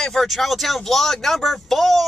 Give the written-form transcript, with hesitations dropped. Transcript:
For Travel Town vlog number 4!